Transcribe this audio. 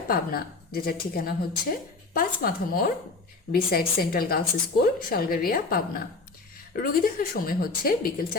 পাবনা, যেটার ঠিকানা হচ্ছে 5 মাথা মোড়, beside central girls school, Shalgaria, Pabna. রোগী দেখার সময় হচ্ছে বিকেল।